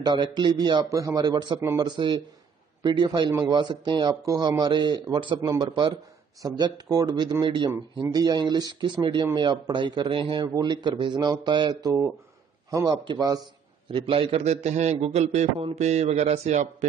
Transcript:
Directly भी आप हमारे व्हाट्सएप नंबर से PDF file मंगवा सकते हैं। आपको हमारे व्हाट्सएप नंबर पर subject code with medium, Hindi या इंग्लिश किस मीडियम में आप पढ़ाई कर रहे हैं वो लिख कर भेजना होता है, तो हम आपके पास रिप्लाई कर देते हैं। गूगल पे, फोन पे वगैरह से आप।